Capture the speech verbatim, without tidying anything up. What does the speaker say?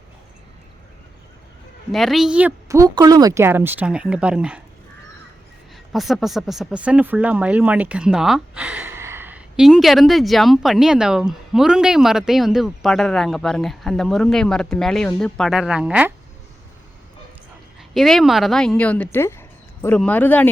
நிறைய பூக்களும் வைக்க ஆரம்பிச்சிட்டாங்க. இங்கே பாருங்கள், பச பச பச பசன்னு ஃபுல்லாக மயில் மாணிக்கம்தான். இங்கேருந்து ஜம்ப் பண்ணி அந்த முருங்கை மரத்தையும் வந்து படர்றாங்க பாருங்கள். அந்த முருங்கை மரத்து மேலேயும் வந்து படர்றாங்க. இதே மாதிரி தான் இங்கே வந்துட்டு ஒரு மருதாணி.